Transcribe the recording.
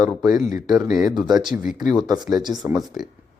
रुपये लिटरने दुधाची विक्री होत असल्याचे समजते.